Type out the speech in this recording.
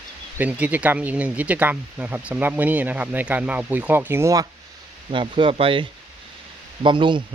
เป็นกิจกรรมอีกหนึ่งกิจกรรมนะครับสำหรับมื้อนี้นะครับ ในการมาเอาปุ๋ยคอกขี้งัว นะเพื่อไป บำรุง